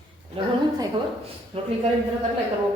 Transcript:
એટલે હું શું થાય ખબર, રોટલી કરીને તરત એટલે કરવો.